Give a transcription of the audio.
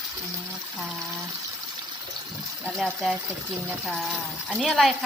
อันนี้นะคะ แล้วแต่จะกินนะคะ อันนี้อะไรคะ